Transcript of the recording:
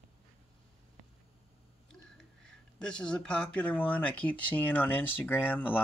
This is a popular one I keep seeing on Instagram. A lot